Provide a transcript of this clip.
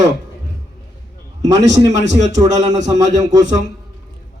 మనిషిని మనిషిగా చూడాలన్న సమాజం కోసం.